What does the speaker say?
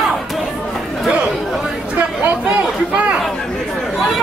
Good. Step, walk forward. You fine.